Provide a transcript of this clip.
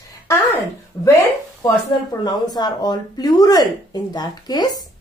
And when personal pronouns are all plural, in that case,